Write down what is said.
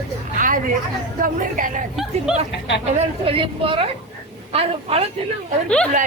அது தமிழ் சொல்லி போறோம். அது பழத்துல.